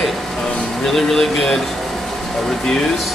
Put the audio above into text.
Really, really good reviews.